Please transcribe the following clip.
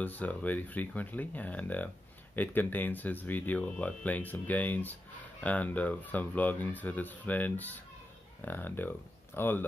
Very frequently, and it contains his video about playing some games and some vloggings with his friends and all.